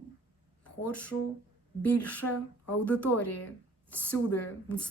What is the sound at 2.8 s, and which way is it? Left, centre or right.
A woman's voice, centre.